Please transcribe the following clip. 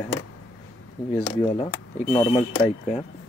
है USB वाला, एक नॉर्मल टाइप का है।